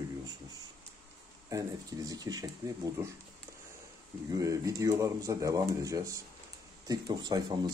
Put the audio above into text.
Söylüyorsunuz. En etkili zikir şekli budur. Videolarımıza devam edeceğiz. TikTok sayfamız.